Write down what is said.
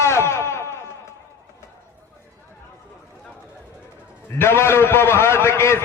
Double उपमहाराष्ट्र.